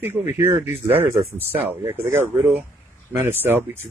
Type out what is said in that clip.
Think over here these letters are from Cell, yeah, because I got Riddle, Man of Cell, Beach.